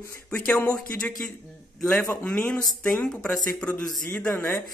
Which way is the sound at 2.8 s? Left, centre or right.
Centre.